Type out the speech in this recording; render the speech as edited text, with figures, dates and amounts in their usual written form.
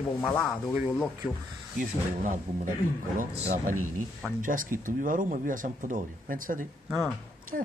Malato, che avevo l'occhio. Io c'avevo un album da piccolo, della Panini, c'era scritto Viva Roma e Viva Sampdoria. Pensate. Ah.